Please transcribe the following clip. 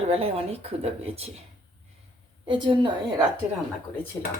বেলায় অনেক ক্ষুধা পেয়েছে, এজন্যই রাত্রে রান্না করেছিলাম।